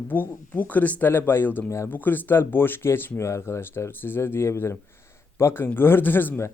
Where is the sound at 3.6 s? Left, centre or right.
Left.